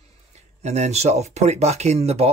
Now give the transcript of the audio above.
And then sort of put it back in the box.